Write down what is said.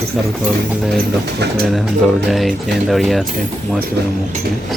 খেয়াল করলে লক্ষ্য করে দেখুন দরজায় যে দাঁড়িয়ে আছে একেবারে মুখে।